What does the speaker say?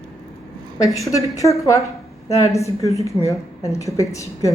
Bak şurada bir kök var. Neredeyse gözükmüyor. Hani köpek dişi.